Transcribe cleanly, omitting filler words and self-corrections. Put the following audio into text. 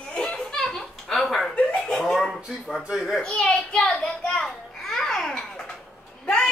Okay. Hard on my teeth, I tell you that. Yeah, go, go, go.